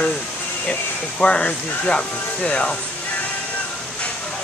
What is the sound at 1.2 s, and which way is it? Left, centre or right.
Speech, left.